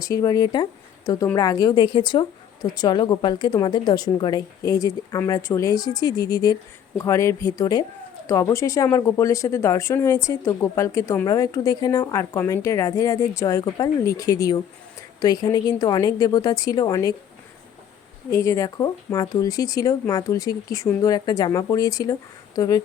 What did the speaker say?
মাসির বাড়ি এটা, তো তোমরা আগেও দেখেছো। তো চলো গোপালকে তোমাদের দর্শন করাই। এই যে আমরা চলে এসেছি দিদিদের ঘরের ভেতরে। তো অবশেষে আমার গোপালের সাথে দর্শন হয়েছে। তো গোপালকে তোমরাও একটু দেখে নাও আর কমেন্টে রাধে রাধে জয় গোপাল লিখে দিও। তো এখানে কিন্তু অনেক দেবতা ছিল, অনেক। এই যে দেখো মা তুলসী ছিল, মা তুলসীকে কি সুন্দর একটা জামা পরিয়েছিল। তো।